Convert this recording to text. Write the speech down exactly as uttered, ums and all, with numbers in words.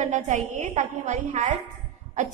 करना चाहिए ताकि हमारी हेल्थ।